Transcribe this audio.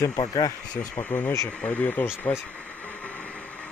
Всем пока, всем спокойной ночи. Пойду я тоже спать.